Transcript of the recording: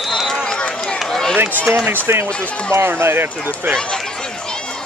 I think Stormy's staying with us tomorrow night after the fair.